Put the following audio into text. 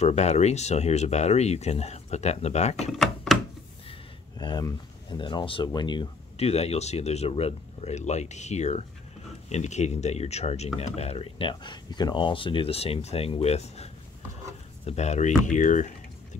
For a battery. So here's a battery. You can put that in the back. And then also when you do that, you'll see there's a red or a light here indicating that you're charging that battery. Now, you can also do the same thing with the battery here. The